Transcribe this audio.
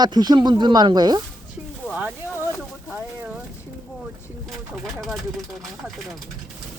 드신 분들만 하는 거예요? 친구 아니요, 저거 다예요. 친구 친구 저거 해가지고서는 하더라고.